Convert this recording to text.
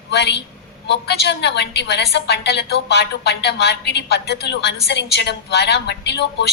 వరి, మొక్కజొన్న వంటి వరస పంటలతో పాటు పంట మార్పిడి పద్ధతులు అనుసరించడం ద్వారా మట్టిలో.